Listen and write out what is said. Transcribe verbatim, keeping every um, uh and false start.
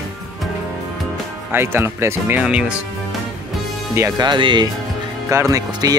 Ahí están los precios, miren amigos. De acá de carne, costilla.